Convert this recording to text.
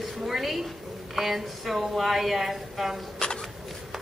This morning, and so I have.